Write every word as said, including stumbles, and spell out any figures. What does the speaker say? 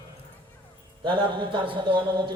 তাহলে আপনি তার সাথে অনুমতি।